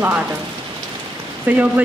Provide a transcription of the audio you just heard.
Влада. Це є.